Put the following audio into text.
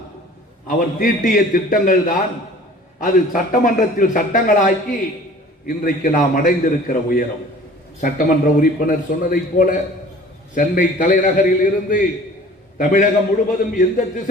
அவர் தீட்டிய திட்டங்கள் தான் அது சட்டமன்றத்தில் சட்டங்களாக்கி இன்றைக்கு நாம் அடைந்திருக்கிற உயரம். சட்டமன்ற உறுப்பினர் சொன்னதைப் போல சென்னை தலைநகரில் இருந்து தமிழகம் முழுவதும் எந்த திசை